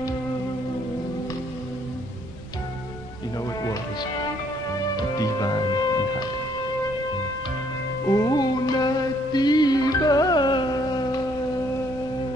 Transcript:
You know, it was a divine night. Oh, night divine.